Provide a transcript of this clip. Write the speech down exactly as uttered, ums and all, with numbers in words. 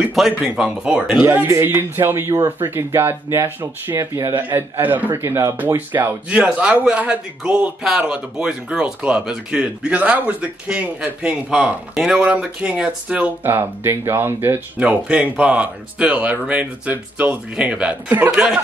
We played ping pong before. And yeah, you, you didn't tell me you were a freaking god national champion at a, at, at a freaking uh, Boy Scouts. Yes, I, I had the gold paddle at the Boys and Girls Club as a kid because I was the king at ping pong. You know what I'm the king at still? Um, ding dong ditch? No, ping pong. Still, I remain the, still the king of that. Okay?